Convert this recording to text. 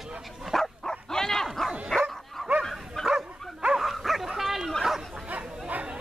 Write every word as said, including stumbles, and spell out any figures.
Viens là. Te calme.